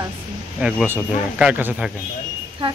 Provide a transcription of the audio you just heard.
এক বছর ধরে। কার কাছে থাকেন?